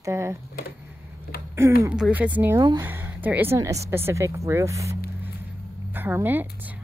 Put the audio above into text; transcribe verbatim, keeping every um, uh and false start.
The roof is new. There isn't a specific roof permit.